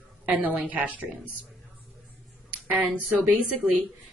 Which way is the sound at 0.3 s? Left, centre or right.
Right.